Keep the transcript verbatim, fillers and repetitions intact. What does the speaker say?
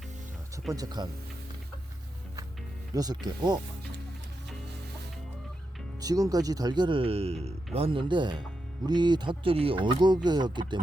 자, 첫 번째 칸 여섯 개. 어? 지금까지 달걀을 놨는데 우리 닭들이 올고개였기 때문에.